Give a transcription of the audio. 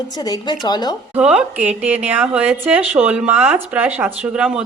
হচ্ছে দেখবে, চলো। তো কেটে নেওয়া হয়েছে শোল মাছ, প্রায় 700 গ্রাম।